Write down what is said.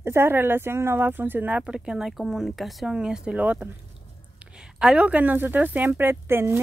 Esa relación no va a funcionar porque no hay comunicación y esto y lo otro. Algo que nosotros siempre tenemos.